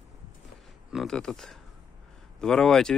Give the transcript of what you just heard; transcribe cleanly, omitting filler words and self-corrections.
Вот этот дворовая.